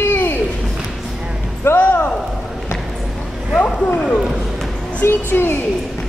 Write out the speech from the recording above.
Go! Roku! Shichi!